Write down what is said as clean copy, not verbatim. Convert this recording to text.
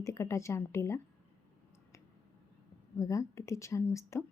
तिखटाच्या आमटीला. बघा किती छान मस्त.